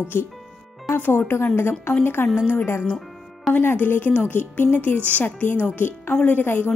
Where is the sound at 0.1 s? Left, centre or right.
Left.